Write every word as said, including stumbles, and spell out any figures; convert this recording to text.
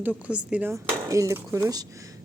dokuz lira elli kuruş.